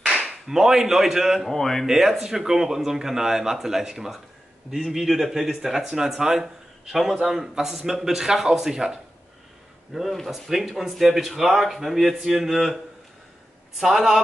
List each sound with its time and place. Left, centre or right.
0.0 s whip: centre
0.5 s speech: centre
1.5 s speech: centre
1.9 s speech: centre
13.7 s speech: centre